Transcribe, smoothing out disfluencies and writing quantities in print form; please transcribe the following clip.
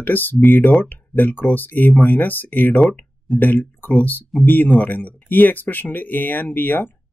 That is B dot del cross A minus A dot del cross B എന്ന് പറയുന്നത്. ഈ എക്സ്പ്രഷനിൽ A and B are